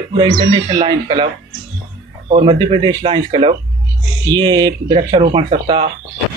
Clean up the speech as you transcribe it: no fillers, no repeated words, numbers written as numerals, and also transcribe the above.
पूरा international Lions club और Madhya Pradesh Lions club ये एक वृक्षारोपण सप्ताह।